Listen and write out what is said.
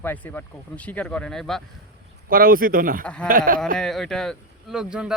পাইছি, বাট কখনো স্বীকার করে নাই বা করা উচিত না। হ্যাঁ, মানে ওইটা লোকজন।